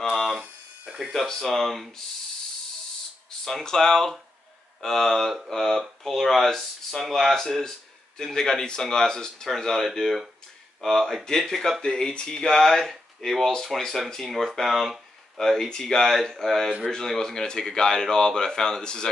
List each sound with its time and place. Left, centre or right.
1.1 s speech: centre
3.6 s speech: centre
5.1 s speech: centre; by 19.0 s left